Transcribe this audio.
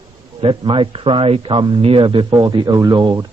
Let my cry come near before thee, O Lord.